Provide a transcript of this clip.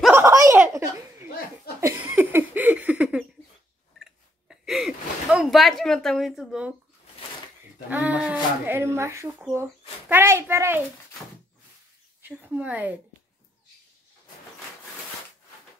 Olha! O Batman tá muito louco. Ele tá meio machucado. Ele machucou. Peraí, peraí. Deixa eu fumar ele.